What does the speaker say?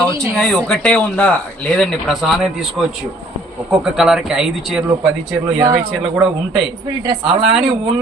వచ్చింది కానీ ఒకటే ఉందా? లేదండి, ప్రశాంతంగా తీసుకోవచ్చు. ఒక్కొక్క కలర్ కి 5 చీరలు, 10 చీరలు, 20 చీరలు కూడా ఉంటాయి. ఇప్పుడు డ్రెస్ అలా అని.